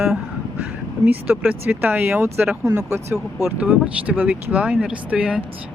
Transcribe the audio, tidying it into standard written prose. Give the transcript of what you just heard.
Місто процвітає от за рахунок оцього порту. Ви бачите, великі лайнери стоять.